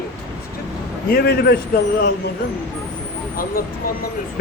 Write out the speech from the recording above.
Niye beni 5 liralığı almadın? Anlattım, anlamıyorsun.